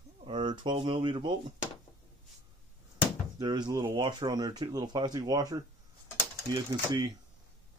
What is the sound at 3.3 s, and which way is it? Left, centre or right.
Speech, centre.